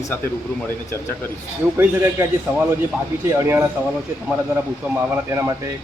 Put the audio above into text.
સાથે રૂબરૂ મળીને ચર્ચા કરીશું. એવું કહી શકાય કે આ જે સવાલો જે બાકી છે, અણિયાળા સવાલો છે, તમારા દ્વારા પૂછવામાં આવવાના, તેના માટે.